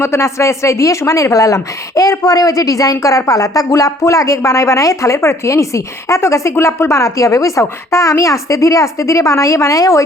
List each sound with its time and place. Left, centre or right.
0.0 s a woman's voice: left